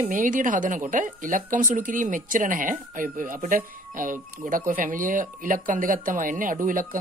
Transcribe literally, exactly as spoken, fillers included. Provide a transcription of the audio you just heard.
මේ විදිහට හදනකොට ඉලක්කම් සුළු කිරීම මෙච්චර නැහැ. අපිට ගොඩක් ඔය ෆැමිලියර් ඉලක්කම් දෙකක් තමයි එන්නේ. අඩු ඉලක්කම්.